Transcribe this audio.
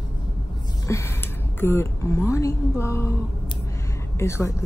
Good morning, vlog. It's like the